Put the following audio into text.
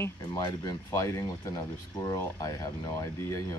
It might have been fighting with another squirrel. I have no idea.